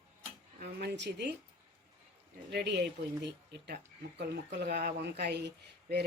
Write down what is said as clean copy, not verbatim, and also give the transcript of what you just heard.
మంచిది రెడీ అయిపోయింది. ఇట్ట ముక్కలు ముక్కలుగా వంకాయ వేరే.